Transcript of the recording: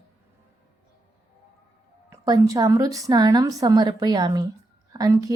पंचामृत स्नानम समर्पयामी. आणखी.